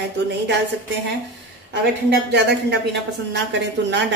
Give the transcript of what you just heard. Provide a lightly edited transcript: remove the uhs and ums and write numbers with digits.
तो नहीं डाल सकते हैं। अगर ठंडा, ज़्यादा ठंडा पीना पसंद ना करें तो ना।